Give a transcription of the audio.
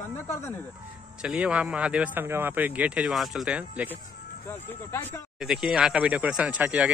चलिए वहाँ महादेव स्थान का वहाँ पर गेट है जो वहाँ चलते हैं लेके। देखिए यहाँ का भी डेकोरेशन अच्छा किया गया।